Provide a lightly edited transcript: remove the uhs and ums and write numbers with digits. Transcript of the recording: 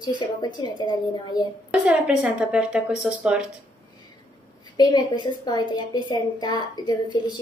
Ci siamo continuati ad allenare. Cosa rappresenta per te questo sport? Per me questo sport rappresenta felicità.